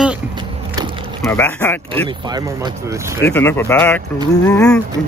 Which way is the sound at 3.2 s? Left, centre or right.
Centre.